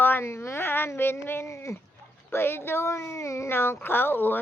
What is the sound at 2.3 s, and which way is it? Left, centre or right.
Speech, left.